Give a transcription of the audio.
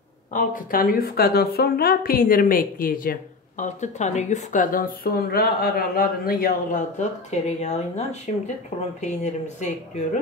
6 tane yufkadan sonra peynirimi ekleyeceğim. 6 tane yufkadan sonra aralarını yağladık tereyağıyla. Şimdi tulum peynirimizi ekliyoruz.